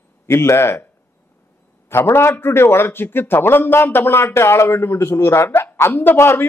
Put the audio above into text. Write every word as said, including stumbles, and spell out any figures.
இல்ல, தமிழ்நாட்டுடைய வளர்ச்சிக்கு தமிழன் தான் தமிழ்நாட்டை ஆள வேண்டும் என்று சொல்கிறார். அந்த பார்வையும்.